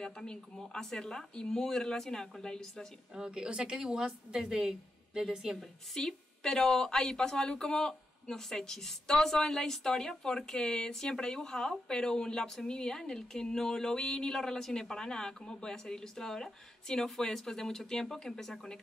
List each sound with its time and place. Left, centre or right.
0.0 s a woman's voice: centre
3.2 s a woman's voice: right
5.9 s a woman's voice: centre